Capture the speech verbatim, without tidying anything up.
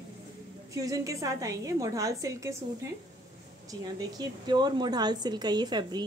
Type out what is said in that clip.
Fusion के साथ आएंगे, मोडाल सिल्क के सूट हैं। जी हाँ, देखिए pure modal silk का ये फैब्रिक।